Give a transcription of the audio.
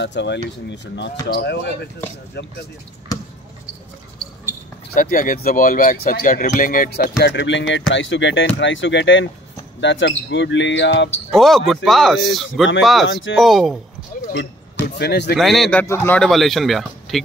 That's a violation. You should not stop. Satya gets the ball back. Satya dribbling it. Satya dribbling it. Tries to get in. Tries to get in. That's a good layup. Oh, good pass. Good pass. Oh. Good finish the game. नहीं, that was not a violation, भैया. ठीक।